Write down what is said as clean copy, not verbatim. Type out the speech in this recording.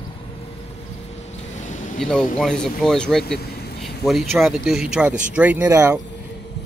You know, one of his employees wrecked it. What he tried to do, he tried to straighten it out.